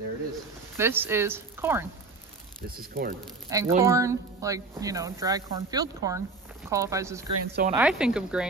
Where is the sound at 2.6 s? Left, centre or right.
Right.